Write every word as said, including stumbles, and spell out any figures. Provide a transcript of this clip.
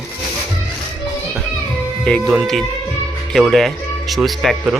एक, दोन, तीन ठेवले आहे शूज पॅक करून.